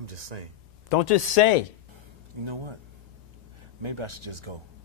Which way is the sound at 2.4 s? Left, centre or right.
Right.